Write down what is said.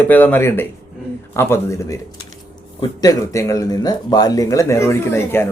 ഏതാണെന്ന് അറിയണ്ടേ? ആ പദ്ധതിയുടെ പേര് കുറ്റകൃത്യങ്ങളിൽ നിന്ന് ബാല്യങ്ങളെ നേർവഴിക്ക് നയിക്കാനുള്ള.